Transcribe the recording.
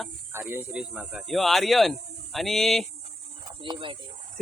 आर्यन शिरीष माका. यो आर्यन आणि.